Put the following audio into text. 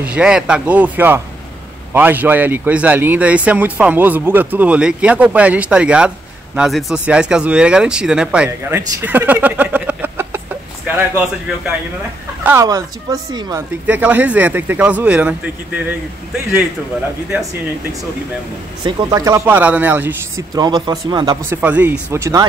Jetta, Golf, ó. Ó a joia ali, coisa linda. Esse é muito famoso, buga tudo o rolê. Quem acompanha a gente tá ligado nas redes sociais que a zoeira é garantida, né, pai? É garantida. Os caras gostam de ver eu caindo, né? Ah, mano, tipo assim, mano, tem que ter aquela resenha, tem que ter aquela zoeira, né? Tem que ter, né? Não tem jeito, mano. A vida é assim, a gente tem que sorrir mesmo, mano. Sem contar aquela parada, né? A gente se tromba e fala assim, mano, dá pra você fazer isso. Vou te dar uma